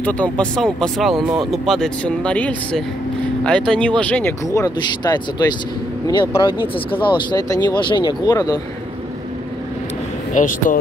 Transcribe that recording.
Кто там поссал, он посрал, но ну, падает все на рельсы. А это неуважение к городу считается. То есть мне проводница сказала, что это неуважение к городу, что